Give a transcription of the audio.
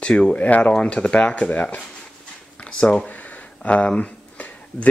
to add on to the back of that. So